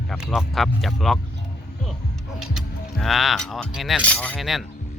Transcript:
จับล็อกครับจับล็อก เอาให้แน่นเอาให้แน่น